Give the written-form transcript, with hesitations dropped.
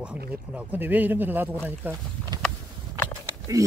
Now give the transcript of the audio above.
황금 예쁘나고. 근데 왜 이런 것을 놔두고 다니까?